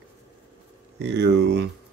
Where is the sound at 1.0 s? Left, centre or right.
Right.